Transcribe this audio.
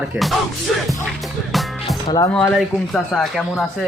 আসসালামু আলাইকুম চাচা, কেমন আছেন?